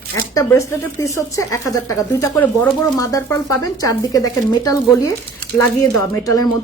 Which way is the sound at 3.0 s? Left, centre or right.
Centre.